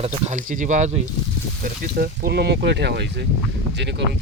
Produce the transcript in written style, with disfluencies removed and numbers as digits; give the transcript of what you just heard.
झाडाच्या खालची जी बाजू आहे तर तिथं पूर्ण मोकळं ठेवायचं, जेणेकरून.